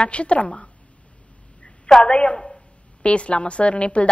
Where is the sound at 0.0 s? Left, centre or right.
Left.